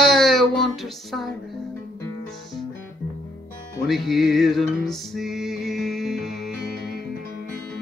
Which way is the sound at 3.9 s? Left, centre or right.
Centre.